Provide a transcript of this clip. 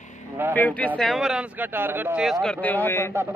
57 run का target chase करते हुए।